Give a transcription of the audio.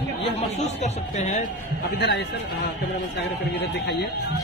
यह महसूस कर सकते हैं। आप इधर आइए सर, कैमरामैन से आग्रह करेंगे इधर दिखाइए।